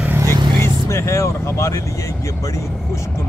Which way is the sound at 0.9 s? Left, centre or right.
Left.